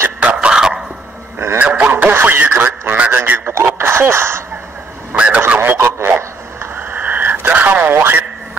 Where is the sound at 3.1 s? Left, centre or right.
Right.